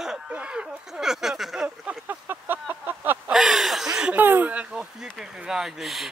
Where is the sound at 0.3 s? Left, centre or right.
Centre.